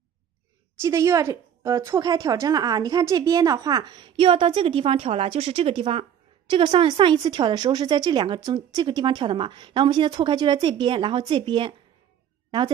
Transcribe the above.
记得又要错开挑针了啊！你看这边的话，又要到这个地方挑了，就是这个地方，这个上一次挑的时候是在这两个中这个地方挑的嘛，然后我们现在错开就在这边，然后这边，然后再。